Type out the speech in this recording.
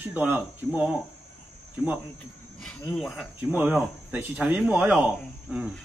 Sib tua na, tsis muaj, tsis muaj, tsis muaj yog, tab sis tshav me muaj yog.